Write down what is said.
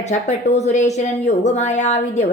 രക്ഷപ്പെട്ടു സുരേശ്വരൻ യോഗമായ വിദ്യ.